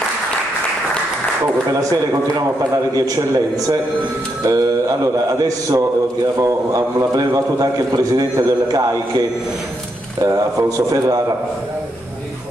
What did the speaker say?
Comunque per la serie continuiamo a parlare di eccellenze. Allora adesso chiamo a una breve battuta anche il presidente del CAI, che Alfonso Ferrara.